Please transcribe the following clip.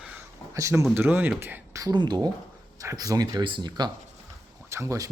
하시는 분들은 이렇게 투룸도 잘 구성이 되어 있으니까 참고하시면.